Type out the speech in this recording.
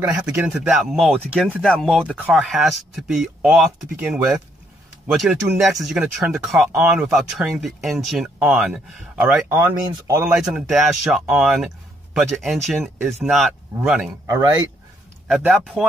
Going to have to get into that mode. To get into that mode, the car has to be off to begin with. What you're going to do next is you're going to turn the car on without turning the engine on. All right, on means all the lights on the dash are on, but your engine is not running. All right, at that point,